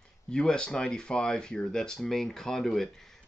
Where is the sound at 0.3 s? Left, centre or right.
Centre.